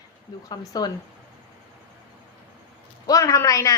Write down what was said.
ดูความซน อ้วงทำอะไรนะ?